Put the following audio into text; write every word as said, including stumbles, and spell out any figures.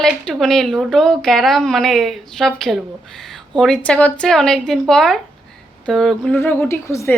একটুখানি ludo, carrom মানে সব খেলবো। ওর ইচ্ছা করছে অনেকদিন পর, তো লুডো গুটি খুঁজতে।